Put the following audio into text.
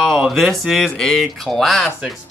Oh, this is a classic.